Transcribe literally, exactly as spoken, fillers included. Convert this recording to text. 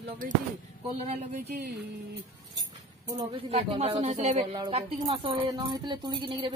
ଲଗେଇଛି, କଲରା ଲଗେଇଛି। ମୁଁ ଲଗେଇଥିଲି। କାର୍ତ୍ତିକ ମାସ ନ ହେଇଥିଲେ, ଏବେ କାର୍ତ୍ତିକ ମାସ ନ ହେଇଥିଲେ ତୁଳିକି ନେଇକି।